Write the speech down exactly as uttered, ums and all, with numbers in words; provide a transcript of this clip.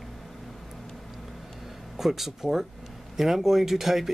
Quick Support, and I'm going to type